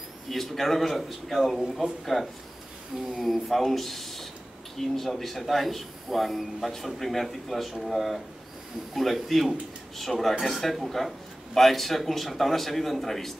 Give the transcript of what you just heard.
I explicaré una cosa, he explicat algun cop que fa uns 15 o 17 anys, quan vaig fer el primer article sobre un col·lectiu sobre aquesta època, vaig concertar una sèrie d'entrevistes.